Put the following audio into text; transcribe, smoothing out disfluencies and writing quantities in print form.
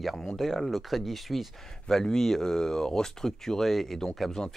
Guerre mondiale. Le Crédit Suisse va lui restructurer et donc a besoin de